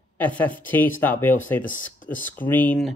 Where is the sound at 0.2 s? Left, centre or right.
Centre.